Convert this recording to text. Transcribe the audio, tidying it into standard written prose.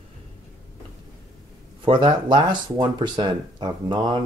For that last 1% of non